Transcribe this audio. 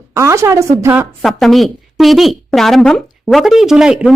ఆషాఢ శుద్ధ సప్తమి. తేదీ ప్రారంభం 1 జూలై.